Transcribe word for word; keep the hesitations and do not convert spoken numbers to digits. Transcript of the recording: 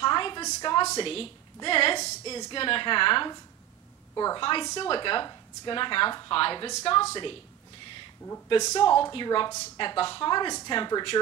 High viscosity, this is gonna have, or high silica, it's gonna have high viscosity. Basalt erupts at the hottest temperature.